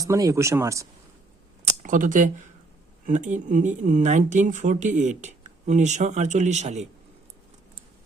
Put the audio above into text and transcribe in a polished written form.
মানে 21শে মার্চ। কততে? 1948, 1948 সালে।